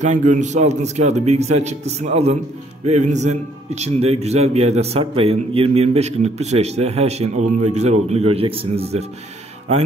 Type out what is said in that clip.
Ekran görüntüsü aldığınız kağıdı bilgisayar çıktısını alın ve evinizin içinde güzel bir yerde saklayın. 20-25 günlük bir süreçte her şeyin olumlu ve güzel olduğunu göreceksinizdir. Aynı